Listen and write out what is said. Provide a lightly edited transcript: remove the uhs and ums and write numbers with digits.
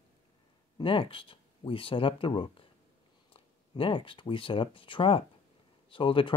Next, we set up the rook. Next, we set up the trap. So the